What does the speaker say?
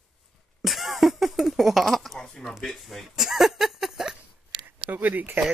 What? Can't see my bits, mate. Nobody cares.